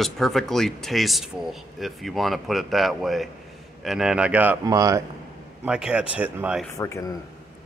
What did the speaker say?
It's perfectly tasteful, if you want to put it that way. And then I got my cat's hitting my freaking.